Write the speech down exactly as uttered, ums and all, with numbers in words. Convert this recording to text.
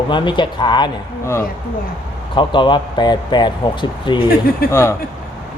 มาไม่จะขาเนี่ย เออ แปดตัว เขาก็ว่าแปดแปดหกสิบสี่ เออ